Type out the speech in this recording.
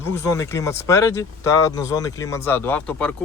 Двохзонний клімат спереді та однозонний клімат ззаду. Автопарку.